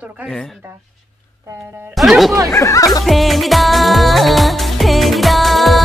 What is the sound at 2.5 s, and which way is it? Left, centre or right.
Speech, left.